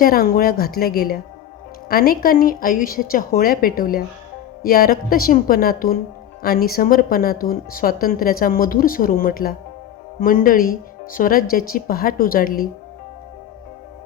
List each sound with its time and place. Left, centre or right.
0.0 s speech: left